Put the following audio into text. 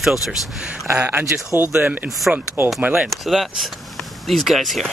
Filters and just hold them in front of my lens. So that's these guys here.